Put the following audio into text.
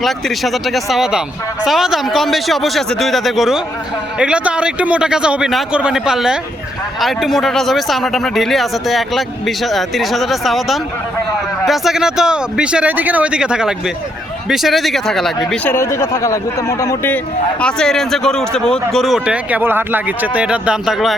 1,30,000 টাকা চাওয়া দাম। চাওয়া দাম কম বেশি অবশ্যই আছে। দুই দাঁতে গরু, এগুলো তো আর একটু মোটা কাজা হবে না কোরবানি পারলে, আর একটু মোটাটা যাবে, চামড়া টামড়া ঢিলে আছে। তো 1,30,000 টাকা চাওয়া দাম। বেচা কেনা তো 20-এর এইদিকে না ওইদিকে থাকা লাগবে, 20-এর এইদিকে থাকা লাগবে, 20-এর এইদিকে থাকা লাগবে। তো মোটামুটি আছে এই রেঞ্জে গরু উঠছে, বহুত গরু ওঠে, কেবল হাট লাগিচ্ছে। তো এটার দাম থাকলো।